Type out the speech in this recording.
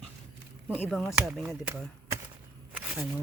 Yung iba nga sabi nga, di ba? Ano,